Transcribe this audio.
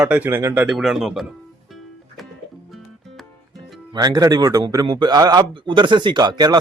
വെച്ചിട്ട് എങ്ങനെ അടിപൊളിയാണ് നോക്കാലോ. ഭയങ്കര അടിപൊളി. മുപ്പര് മുപ്പ ഉദർ സെ സീക്കാ കേരള.